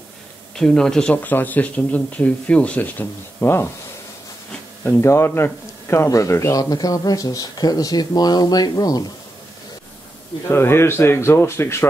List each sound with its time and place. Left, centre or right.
0.6 s speech: centre
1.1 s speech: left
5.0 s speech: left
10.5 s speech: left